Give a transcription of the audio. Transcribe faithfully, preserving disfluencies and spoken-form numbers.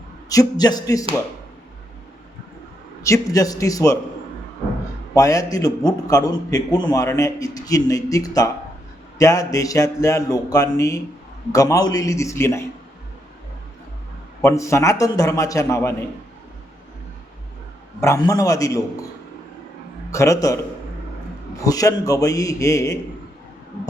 Chief जस्टिसवर chief जस्टिसवर पायातील boot काढून फेकून मारण्या इतकी नैतिकता त्या देशातल्या लोकांनी गमावलेली दिसली नाही. पण सनातन धर्माच्या नावाने ब्राह्मणवादी लोक, खरं तर भूषण गवई हे.